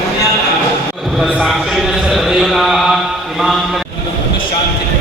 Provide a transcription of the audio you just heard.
साक्षिण्य सर्वदेवताः इमां शान्ति.